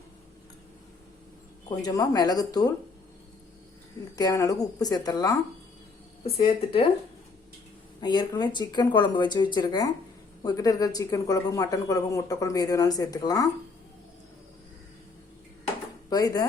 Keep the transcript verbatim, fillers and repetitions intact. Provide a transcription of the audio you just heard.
கொஞ்சமாக மிளகுத்தூள், இதுக்கு தேவையான அளவுக்கு உப்பு சேர்த்துடலாம். உப்பு சேர்த்துட்டு நான் ஏற்கனவே சிக்கன் குழம்பு வச்சு வச்சுருக்கேன். உங்ககிட்ட இருக்கிற சிக்கன் குழம்பு, மட்டன் குழம்பு, முட்டை குழம்பு எது வேணாலும் சேர்த்துக்கலாம். இப்போ இதை